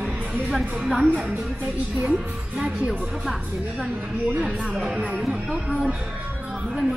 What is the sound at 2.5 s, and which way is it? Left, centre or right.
Speech, right.